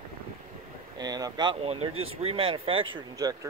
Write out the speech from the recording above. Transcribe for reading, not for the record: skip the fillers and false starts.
And I've got one. They're just remanufactured injectors.